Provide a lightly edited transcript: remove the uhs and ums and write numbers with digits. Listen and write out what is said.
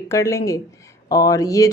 कर लेंगे। और ये।